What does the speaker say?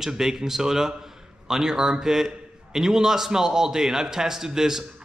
Of baking soda on your armpit, and you will not smell all day. And I've tested this.